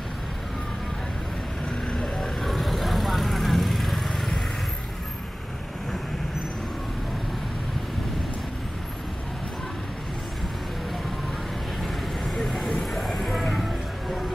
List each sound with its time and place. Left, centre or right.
1.9 s vehicle: centre
2.4 s vehicle: centre
12.4 s vehicle: centre